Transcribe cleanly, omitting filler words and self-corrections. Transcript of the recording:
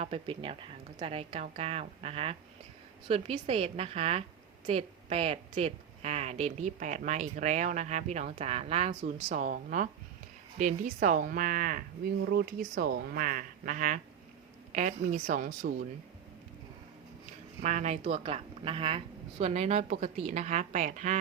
ไปเป็นแนวทางก็จะได้ 99 นะคะ ส่วนพิเศษนะคะ 7 8 7เด่นที่ 8 มาอีกแล้วนะคะ พี่น้องจ๋าล่าง 02 เนาะเด่นที่ 2 มาวิ่งรูดที่ 2 มานะคะแอดมี 20 มาในตัวกลับนะคะ ส่วนน้อยๆปกตินะคะ 85